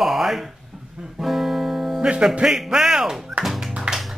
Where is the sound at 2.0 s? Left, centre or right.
Right.